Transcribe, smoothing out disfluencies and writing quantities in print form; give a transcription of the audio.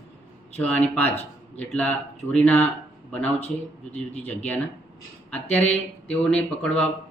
6 અને 5 જેટલા ચોરીના બનાવ છે જુદી જુદી જગ્યાના. અત્યારે તેઓને પકડવા.